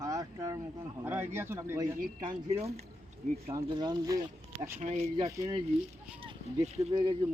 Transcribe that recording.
8:30টার মতন হবে। ওই ইট টানছিলাম, ইট টানতে টানতে একখানা ইট যা টেনেছি দেখতে পেয়ে গেছি।